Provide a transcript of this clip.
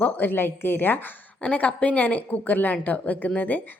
ഒരു ലൈക്ക് തരിക. അങ്ങനെ കപ്പയും ഞാൻ കുക്കറിലാണ് കേട്ടോ വെക്കുന്നത്.